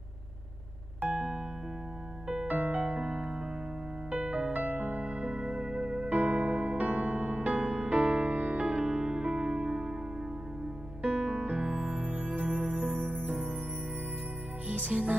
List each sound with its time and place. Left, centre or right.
1.0 s electric piano: right
2.4 s music: right; by 6.0 s centre
6.0 s music: right
11.5 s music: right
14.9 s music: right